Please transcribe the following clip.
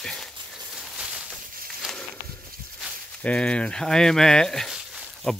And I am at a